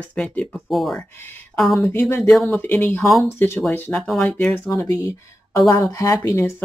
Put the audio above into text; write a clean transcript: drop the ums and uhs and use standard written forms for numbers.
Expected before. If you've been dealing with any home situation, I feel like there's going to be a lot of happiness.